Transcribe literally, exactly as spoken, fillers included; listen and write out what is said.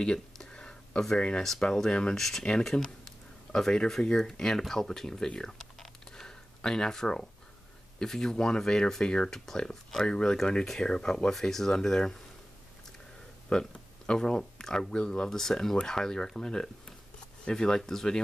You get a very nice battle damaged Anakin, a Vader figure, and a Palpatine figure. I mean, after all, if you want a Vader figure to play with, are you really going to care about what face is under there? But overall, I really love the set and would highly recommend it. If you like this video,